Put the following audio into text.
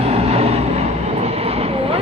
โอ้ย